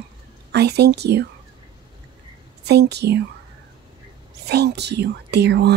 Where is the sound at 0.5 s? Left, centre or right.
Right.